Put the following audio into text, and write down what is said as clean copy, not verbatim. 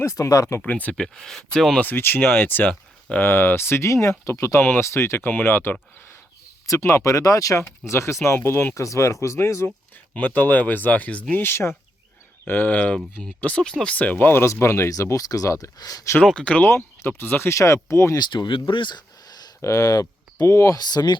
Стандартно, в принципі, це у нас відчиняється сидіння, тобто там у нас стоїть акумулятор. Цепна передача, захисна оболонка зверху, знизу, металевий захист днища. Та, собственно, все. Вал розборний, забув сказати. Широке крило, тобто захищає повністю від бризг. По самій